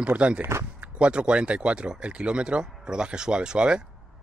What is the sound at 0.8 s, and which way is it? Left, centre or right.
Speech, right.